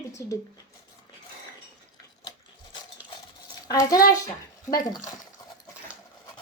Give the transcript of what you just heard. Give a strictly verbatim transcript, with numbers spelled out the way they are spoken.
Bitirdik. Arkadaşlar bakın.